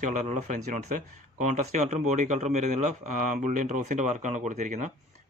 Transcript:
കളറിലുള്ള French notes, contrast കളറും body കളറും വരുന്നുള്ള ബുള്ളിയൻ റോസിന്റെ വർക്കാണ് കൊടുത്തിരിക്കുന്നത്.